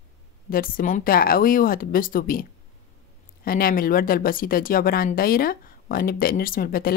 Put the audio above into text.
درس ممتع قوي وهتتبسطوا بيه. هنعمل الوردة البسيطة دي عبارة عن دايرة، وهنبدأ نرسم البتلات.